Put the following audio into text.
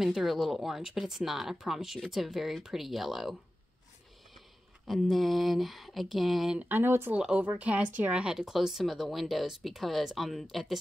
Through a little orange, but it's not. I promise you, it's a very pretty yellow. And then again, I know it's a little overcast here. I had to close some of the windows because at this